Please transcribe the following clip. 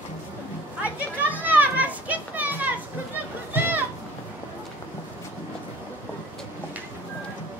Acıkanlar aç gitmeyin, aç kuzu kuzu.